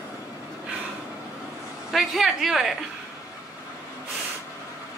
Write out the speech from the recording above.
I can't do it.